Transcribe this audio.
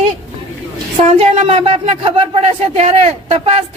સાંજે એના મા બાપને ખબર પડે છે ત્યારે તપાસ.